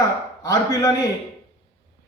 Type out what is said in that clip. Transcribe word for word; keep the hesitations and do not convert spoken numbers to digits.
ఆర్పీలని.